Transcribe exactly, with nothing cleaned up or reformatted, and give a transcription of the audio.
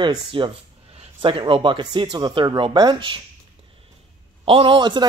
Is you have second row bucket seats with a third row bench. All in all, it's a nice